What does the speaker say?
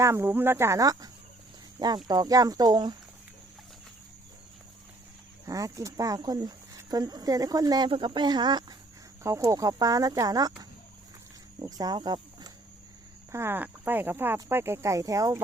ย่ามหลุมเนาะจ้าเนาะ ย่ามตอกย่ามตรง หากินปลาคนเพิ่นเจอคนแน่เพิ่นก็ไปหาเขาโขกเขาปลาเนาะจ้าเนาะ ลูกสาวกับ ผ้าไปกับผ้าไปไก่ๆแถว